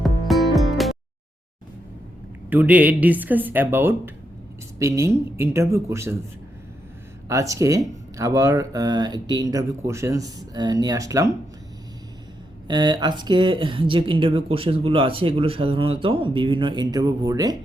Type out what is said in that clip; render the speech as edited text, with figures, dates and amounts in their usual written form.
Today discuss about spinning interview questions. আজকে আবার একটি ইন্টারভিউ কোশ্চেন্স নিয়ে আসলাম। আজকে যে ইন্টারভিউ কোশ্চেন্সগুলো আছে, এগুলো সাধারণত বিভিন্ন ইন্টারভিউ বোর্ডে।